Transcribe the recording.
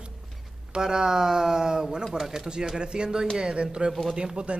Para que esto siga creciendo y dentro de poco tiempo tener.